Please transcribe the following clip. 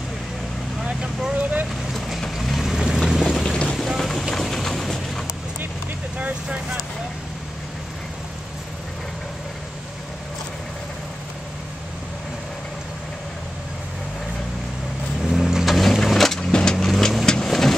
All right, come forward a little bit. Just keep the tires turned kind of slow.